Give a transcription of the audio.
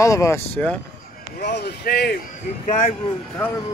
All of us, yeah. We're all the same. Keep time.